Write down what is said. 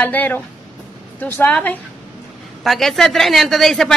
Caldero, tú sabes, para que él se trene antes de irse para